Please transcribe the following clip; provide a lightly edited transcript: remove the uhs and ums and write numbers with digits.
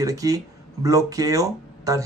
Aquí bloqueo.